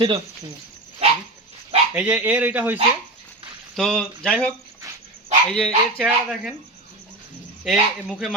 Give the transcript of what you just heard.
এই যে এর এটা হয়েছে। তো যাই হোক, এই যে এর চেহারাটা দেখেন, এ মুখে।